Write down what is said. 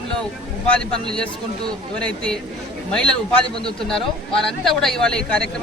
ఉపాధి పనులు చేసుకుంటూ ఎవరైతే మహిళలు ఉపాధి పొందుతున్నారో వారంతా కూడా ఇవాళ ఈ కార్యక్రమం.